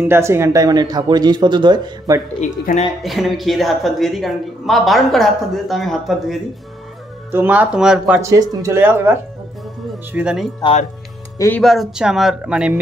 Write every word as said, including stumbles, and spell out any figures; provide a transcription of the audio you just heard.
আছে এখানটায়, মানে ঠাকুরের জিনিসপত্র ধোয়, বাট এখানে এখানে আমি খেয়ে দিয়ে হাত ফাত ধুয়ে দিই, কারণ কি মা বারণ করে হাত ফাত ধুয়ে, তো আমি হাত ফাত ধুয়ে দিই। তো মা তোমার পার্ট শেষ, তুমি চলে যাও এবার, অসুবিধা নেই। আর এইবার হচ্ছে আমার মানে।